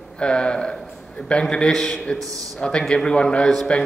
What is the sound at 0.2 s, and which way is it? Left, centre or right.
Speech, centre.